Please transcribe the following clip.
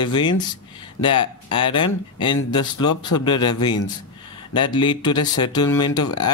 Ravines, the Arun, and the slopes of the ravines that lead to the settlement of.